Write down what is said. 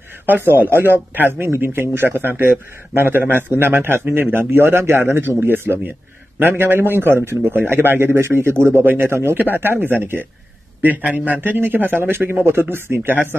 حال سوال، آیا تضمین می‌دیم که این موشک‌ها سمت مناطق مسکون؟ نه، من تضمین نمی‌دم، بیادم گردن جمهوری اسلامیه. من می‌گم ولی ما این کارو می‌تونیم بکنیم. اگه برگردی بهش بگی که گور بابای نتانیاهو که بدتر می‌زنه، که بهترین منطق اینه که پس الان بهش بگیم ما با تو دوستیم که هستن.